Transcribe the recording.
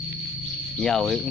Yaw hi.